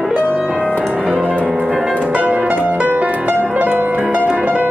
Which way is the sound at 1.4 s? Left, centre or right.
Right.